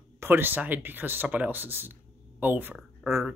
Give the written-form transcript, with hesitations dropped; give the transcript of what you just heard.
put aside because someone else is over, or